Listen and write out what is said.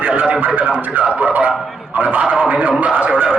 எல்லாத்தையும் படிப்பெல்லாம் முடிச்சுட்டு ஆத்து வரப்பா அவனை பார்க்கணும் அப்படின்னு ரொம்ப ஆசையோட.